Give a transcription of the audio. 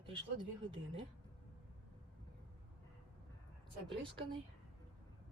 Пройшло 2 години. Це бризканий.